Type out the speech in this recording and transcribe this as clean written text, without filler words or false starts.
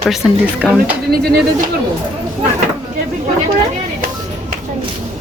Percent discount. নিচে নিয়ে যেতে পারবো।